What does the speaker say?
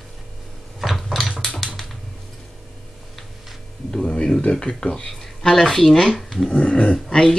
2 minuti a che cosa? Alla fine hai